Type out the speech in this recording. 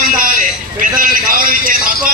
ఉండాలి. పెద్దలను గౌరవించే తత్వం.